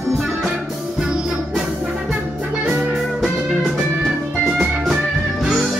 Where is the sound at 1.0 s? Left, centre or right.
Centre.